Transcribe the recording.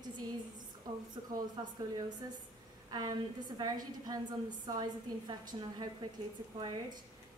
Disease is also called fasciolosis. The severity depends on the size of the infection and how quickly it's acquired.